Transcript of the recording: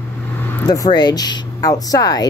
the fridge outside.